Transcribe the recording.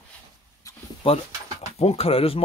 But one cut out is